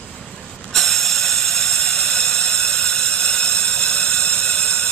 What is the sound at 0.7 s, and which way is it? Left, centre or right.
Mechanisms, centre.